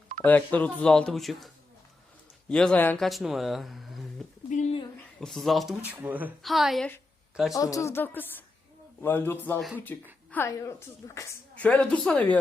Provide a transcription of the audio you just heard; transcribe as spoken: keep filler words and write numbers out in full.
Ayaklar otuz altı buçuk. Yaz ayağın kaç numara? Bilmiyorum. otuz altı buçuk mu? Hayır. Kaç numara? otuz dokuz. Bence otuz altı buçuk. Hayır, otuz dokuz. Şöyle dursana bir.